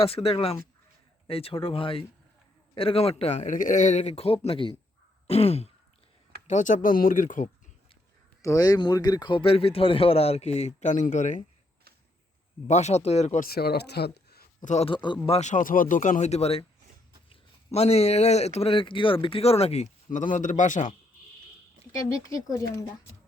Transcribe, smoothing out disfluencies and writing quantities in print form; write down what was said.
আজকে দেখলাম এই ছোট ভাই এরকম একটা, এটা কি খোপ নাকি? এটা হচ্ছে আপনার মুরগির খোপ। তো এই মুরগির খোপের ভিতরে ওরা আর কি প্ল্যানিং করে বাসা তৈরি করছে ওরা, অর্থাৎ অথবা বাসা অথবা দোকান হইতে পারে। মানে এটা তোমরা এটা কী করো, বিক্রি করো নাকি না তোমাদের বাসা? এটা বিক্রি করি আমরা।